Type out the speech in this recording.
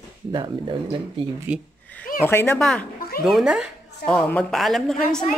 Dami daw nilang TV. Okay na ba? Go na? Oh, magpaalam na kayo sa mga